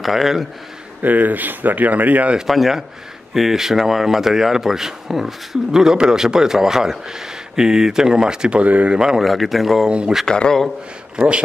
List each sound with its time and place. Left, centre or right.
0.0 s speech: centre
1.0 s speech: right
2.4 s speech: centre; by 8.9 s right
8.9 s speech: centre
9.8 s speech: centre
10.2 s speech: centre
11.1 s speech: right